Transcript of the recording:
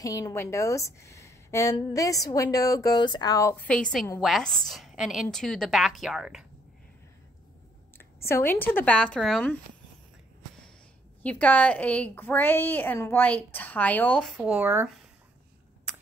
Pane windows. And this window goes out facing west and into the backyard. So into the bathroom, you've got a gray and white tile floor.